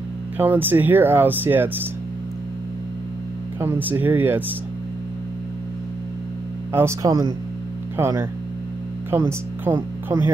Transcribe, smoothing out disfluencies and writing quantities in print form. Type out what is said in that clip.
Kommen Sie hier aus jetzt. Kommen Sie hier jetzt. Auskommen, Connor. Komm hier.